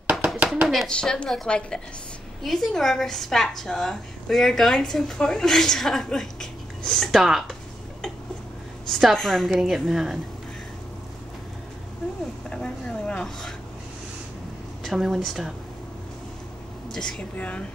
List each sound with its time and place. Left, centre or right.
0.0 s a sound: centre
0.7 s a woman's voice: centre
8.8 s a woman's voice: centre
12.4 s a sound: centre
14.8 s a woman's voice: centre
17.4 s a woman's voice: centre